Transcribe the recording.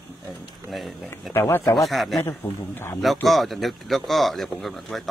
ใน แต่ว่า ธรรมชาติเนี่ย ไม่ต้องผมถาม แล้วก็เดี๋ยวผมกำลังช่วยต่อ